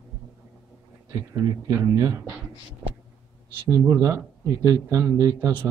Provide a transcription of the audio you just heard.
Tekrar yüklüyorum diyor. Şimdi burada yükledikten dedikten sonra.